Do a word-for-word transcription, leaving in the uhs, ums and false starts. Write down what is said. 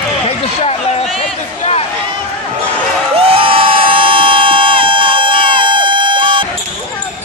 Take the shot, lad. Take the shot.